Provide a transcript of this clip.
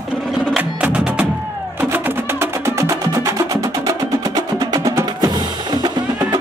(no speech)